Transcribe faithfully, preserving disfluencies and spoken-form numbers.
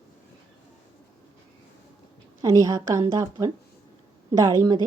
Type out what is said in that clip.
आणि हा कांदा आपण डाळीमध्ये.